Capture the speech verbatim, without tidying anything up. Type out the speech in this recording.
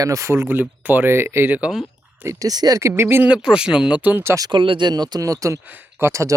কেন ফুলগুলি পড়ে এইরকম ইটিসি আর কি বিভিন্ন প্রশ্ন। নতুন চাষ করলে যে নতুন নতুন কথা।